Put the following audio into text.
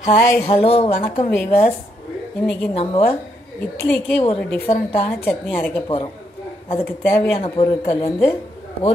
Hi, hello, வணக்கம் viewers. இன்றைக்கி நம்ம இட்லிக்கு ஒரு டிஃப்ரெண்ட்டான சட்னி அரைக்க போகிறோம். அதுக்கு தேவையான பொருட்கள் வந்து ஒரு